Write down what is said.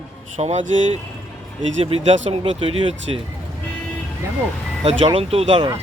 সমাজে এই যে বৃদ্ধাশ্রমগুলো তৈরি হচ্ছে, তার জ্বলন্ত উদাহরণ।